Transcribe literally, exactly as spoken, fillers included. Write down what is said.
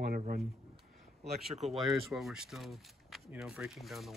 Want to run electrical wires while we're still, you know, breaking down the